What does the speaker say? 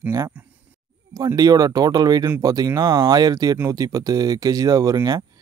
வண்டியோட டோட்டல் வெயிட்டுன்னு பார்த்தீங்கன்னா 1810 கேஜி தான் வருங்க.